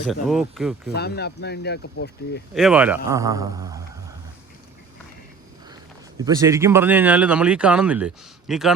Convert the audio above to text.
Okay okay. सामने अपना India का पोस्ट है। ഏ വാല. ആ ഹാ ഹാ ഹാ. ഇപ്പൊ ശരിക്കും പറഞ്ഞു കഴിഞ്ഞാൽ നമ്മൾ ഈ കാണുന്നില്ലേ, ഈ കാണുന്ന.